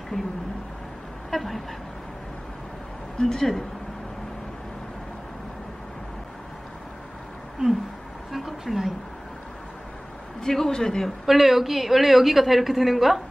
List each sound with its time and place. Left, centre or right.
0.1 s a man's voice: centre
1.3 s speech: centre
3.2 s a man's voice: centre
8.3 s a sound: centre
10.4 s a man's voice: centre
11.2 s a woman's voice: centre